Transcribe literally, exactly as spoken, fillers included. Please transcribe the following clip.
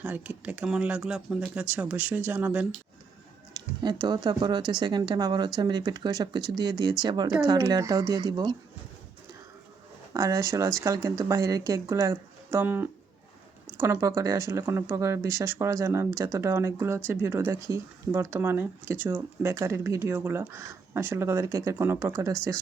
আর কেকটা কেমন লাগলো আপনাদের কাছে অবশ্যই জানাবেন। এই তো তারপরে হচ্ছে সেকেন্ড টাইম আবার হচ্ছে আমি রিপিট করে সব কিছু দিয়ে দিয়েছি, আবার থার্ড লেয়ারটাও দিয়ে দিব। আর আসলে আজকাল কিন্তু বাইরের কেকগুলো একদম কোনো প্রকারে আসলে কোনো প্রকারে বিশ্বাস করা যায় না, যতটা অনেকগুলো হচ্ছে ভিডিও দেখি বর্তমানে কিছু বেকারির ভিডিওগুলো, আসলে তাদের কেকের কোনো প্রকারের।